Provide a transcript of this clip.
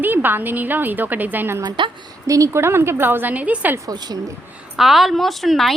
బాందినీలో ఇది ఒక డిజైన్ అనమాట. దీనికి కూడా మనకి బ్లౌజ్ అనేది సెల్ఫ్ వచ్చింది. ఆల్మోస్ట్ 9.